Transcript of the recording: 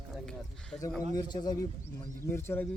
धन्यवाद. त्याच्यामुळे मिरच्याचा बी म्हणजे मिरच्याला बी.